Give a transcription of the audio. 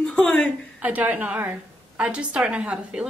My. I don't know. I just don't know how to feel.